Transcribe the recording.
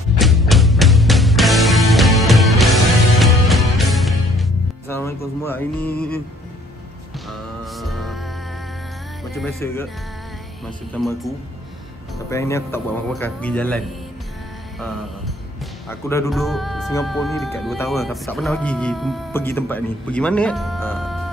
Assalamualaikum semua. Hari ni macam biasa ke, masa pertama aku. Tapi hari ni aku tak buat makan-makan, aku pergi jalan. Aku dah duduk Singapura ni dekat 2 tahun, tapi tak pernah pergi tempat ni. Pergi mana eh?